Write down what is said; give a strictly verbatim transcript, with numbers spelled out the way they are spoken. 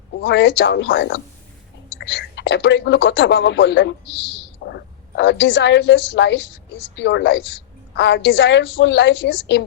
ঘরে চাউল হয় না। এরপর এগুলো কথা বাবা বললেন, Desireless life is pure life, R desireful life is.